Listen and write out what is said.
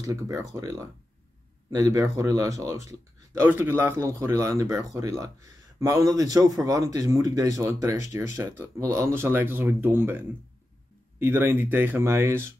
Oostelijke berggorilla. Nee, de berggorilla is al oostelijk. De oostelijke laaglandgorilla en de berggorilla. Maar omdat dit zo verwarrend is, moet ik deze wel in trash tier zetten. Want anders dan lijkt het alsof ik dom ben. Iedereen die tegen mij is,